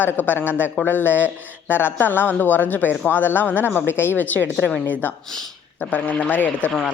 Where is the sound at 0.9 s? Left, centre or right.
Left.